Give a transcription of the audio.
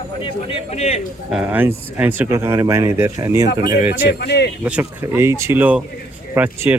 আইন শৃঙ্খলাকারী বাহিনীদের নিয়ন্ত্রণে রয়েছে। দর্শক, এই ছিল প্রাচ্যের।